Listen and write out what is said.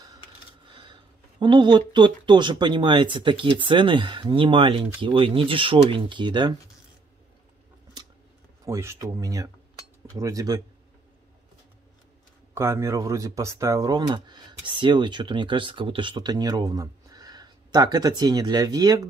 Ну вот, тут тоже, понимаете, такие цены не маленькие, ой, не дешевенькие, да? Ой, что у меня? Вроде бы камеру вроде поставил ровно, сел, и что-то мне кажется, как будто что-то неровно. Так, это тени для век.